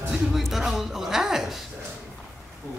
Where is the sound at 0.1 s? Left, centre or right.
Centre.